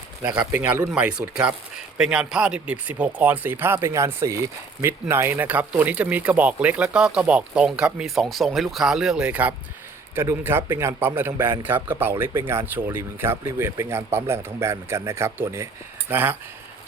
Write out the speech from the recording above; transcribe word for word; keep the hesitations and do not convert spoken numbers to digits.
นะครับเป็นงานรุ่นใหม่สุดครับ เป็นงานผ้าดิบๆ สิบหก ออนซ์สีผ้าเป็นงานสี Midnight นะครับ ตัวนี้จะมีกระบอกเล็กแล้วก็กระบอกตรงครับ มี สอง ทรงให้ลูกค้าเลือกเลยครับ กระดุมครับเป็นงานปั๊มลายทางแบรนด์ครับ กระเป๋าเล็กเป็นงานโชว์ริมครับรีเวทเป็นงานปั๊มลายของทางแบรนด์เหมือนกันนะครับ ตัวนี้นะฮะ